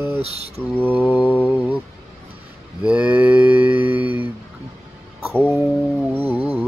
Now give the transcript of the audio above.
Look, they cold.